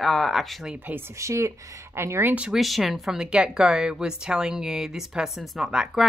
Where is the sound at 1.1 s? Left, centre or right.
Right.